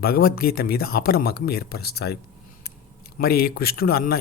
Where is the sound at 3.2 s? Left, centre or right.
Left.